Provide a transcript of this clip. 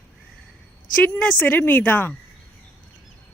சின்ன சிறுமி தான்.